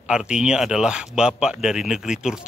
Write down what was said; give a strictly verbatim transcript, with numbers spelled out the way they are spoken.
Artinya adalah bapak dari negeri Turki.